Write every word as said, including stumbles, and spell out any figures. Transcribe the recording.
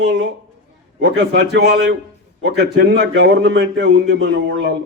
ఒక సచివాలయం, ఒక చిన్న గవర్నమెంటే ఉంది మన ఊళ్ళల్లో.